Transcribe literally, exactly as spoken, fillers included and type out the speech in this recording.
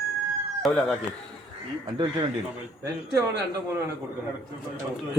രാവിലെ അതാക്കി രണ്ട് മിനിറ്റ് വേണ്ടി വരും. ബെൽറ്റ് വേണം, രണ്ടോ മൂന്നോ വേണം കൊടുക്കണം.